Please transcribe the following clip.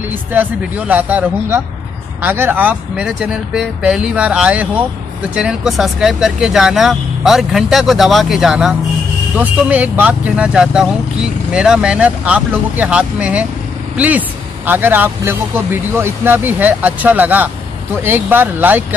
इस तरह से वीडियो लाता रहूँगा। अगर आप मेरे चैनल पे पहली बार आए हो तो चैनल को सब्सक्राइब करके जाना और घंटा को दबा के जाना। दोस्तों मैं एक बात कहना चाहता हूँ कि मेरा मेहनत आप लोगों के हाथ में है। प्लीज़ अगर आप लोगों को वीडियो इतना भी है अच्छा लगा तो एक बार लाइक।